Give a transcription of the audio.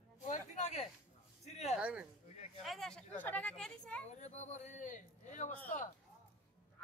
কয়েকদিন আগে সিরিয়াস। এই যে 200 টাকা কে দিছে? ওরে বাবা রে, এই অবস্থা।